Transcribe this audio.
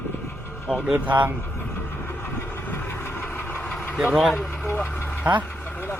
ออกเดินทาง เรียบร้อย ฮะ